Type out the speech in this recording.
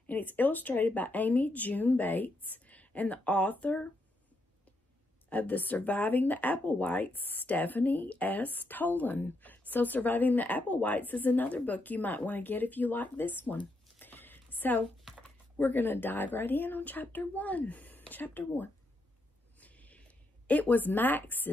And it's illustrated by Amy June Bates, and the author of the Surviving the Applewhites, Stephanie S. Tolan. So Surviving the Applewhites is another book you might want to get if you like this one. So we're going to dive right in on chapter one. Chapter one. It was Max's